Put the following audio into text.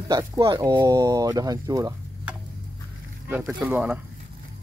Tak kuat. Oh, dah hancur dah. Dah terkeluar dah.